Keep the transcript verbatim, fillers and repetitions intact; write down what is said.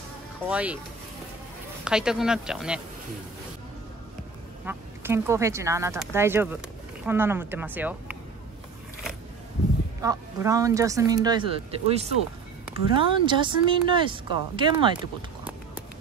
かわいい。買いたくなっちゃうね。あ、健康フェチのあなた大丈夫。こんなのも売ってますよ。あ、 brown jasmine rice だって。美味しそう。 Brown jasmine rice か。玄米ってことか。